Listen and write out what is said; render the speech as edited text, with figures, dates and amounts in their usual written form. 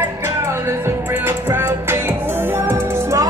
Girl is a real crowd please. Small.